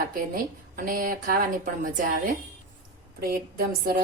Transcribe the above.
કે નહીં અને ખાવાની પણ મજા આવે. આપણે એકદમ સરસ.